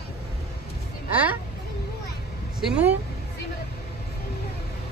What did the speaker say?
हैं? सिमू।